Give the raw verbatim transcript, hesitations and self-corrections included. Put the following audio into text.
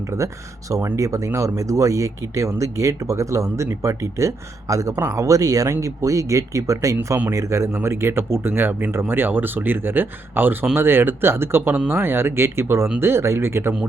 So வண்டியை பார்த்திங்கன்னா அவர் மெதுவாக இயக்கிட்டே வந்து கேட்டு பக்கத்தில் வந்து நிப்பாட்டிட்டு அதுக்கப்புறம் அவர் இறங்கி போய் கேட் கீப்பர்கிட்ட இன்ஃபார்ம் பண்ணியிருக்காரு, இந்த மாதிரி கேட்டை பூட்டுங்க அப்படின்ற மாதிரி அவர் சொல்லியிருக்காரு. அவர் சொன்னதை எடுத்து அதுக்கப்புறம் தான் யார் கேட் கீப்பர் வந்து ரயில்வே கேட்டை மூடி.